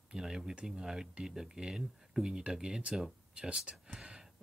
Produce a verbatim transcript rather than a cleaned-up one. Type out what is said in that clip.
you know, everything I did again, doing it again. So just.